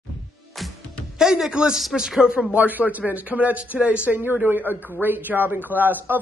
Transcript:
Hey Nicholas, it's Mr. Coe from Martial Arts Advantage coming at you today saying you're doing a great job in class. Of